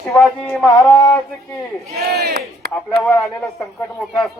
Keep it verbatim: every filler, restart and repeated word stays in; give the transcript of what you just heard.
शिवाजी महाराज की. आपल्यावर आलेलं संकट मोठं.